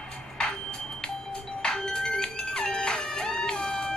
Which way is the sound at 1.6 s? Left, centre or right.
Centre.